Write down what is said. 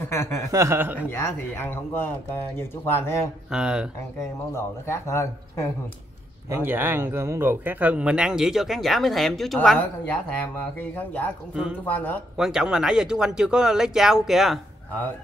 Khán giả thì ăn không có như chú Phan ha. Ăn cái món đồ nó khác hơn. Khán giả ăn món đồ khác hơn, mình ăn vậy cho khán giả mới thèm chứ chú Phanh. Khán giả thèm mà khi khán giả cũng thương chú Phanh nữa. Quan trọng là nãy giờ chú Phanh chưa có lấy chao kìa.